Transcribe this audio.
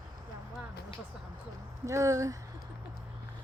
ยามว่างของเราสามคน เออ